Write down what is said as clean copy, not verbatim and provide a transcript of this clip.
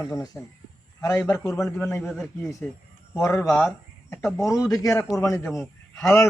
নেছেন। আর এবার কোরবানি দিবেন না, এবার কি হয়েছে, পরের বার একটা বড় দেখে এরা কোরবানি দেবো হালাল।